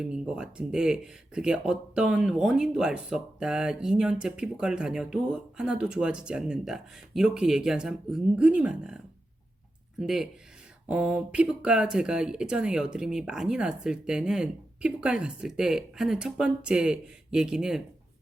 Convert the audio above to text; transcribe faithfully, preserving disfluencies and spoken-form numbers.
것 같은데 그게 어떤 원인도 알 수 없다. 이 년째 피부과를 다녀도 하나도 좋아지지 않는다. 이렇게 얘기한 사람 은근히 많아요. 근데 어, 피부과 제가 예전에 여드름이 많이 났을 때는 피부과에 갔을 때 하는 첫 번째 얘기는